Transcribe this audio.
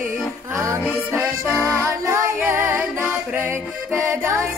A mi zbežala je naprej, tedaj.